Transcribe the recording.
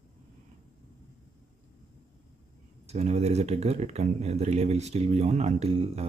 So whenever there is a trigger, the relay will still be on until